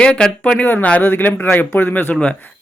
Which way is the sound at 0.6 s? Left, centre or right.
Left.